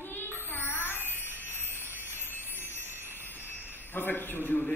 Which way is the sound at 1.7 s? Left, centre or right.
Right.